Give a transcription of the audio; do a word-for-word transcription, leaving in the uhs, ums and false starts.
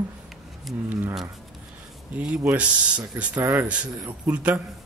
No. Y pues aquí está, es oculta.